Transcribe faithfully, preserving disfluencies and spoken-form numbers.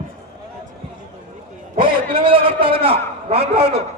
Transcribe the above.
పోయి ఎద్దుల మీద పడతారుగా రాను రాను.